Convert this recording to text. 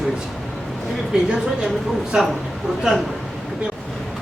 જોઈએ છે કે પ્રેઝન્સ હોય ને, એમને થોડું ઉત્સાહ મળે, પ્રોત્સાહન મળે કે ભાઈ.